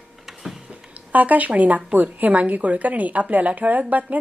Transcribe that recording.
आकाशवाणी नागपूर, हेमांगी कुलकर्णी आपल्याला ठळक बातम्या.